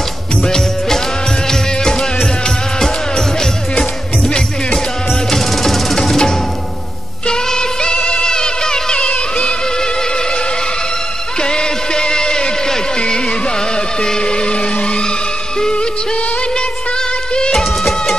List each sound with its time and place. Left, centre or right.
0.4 s music: centre
11.3 s a sound: centre
15.6 s music: centre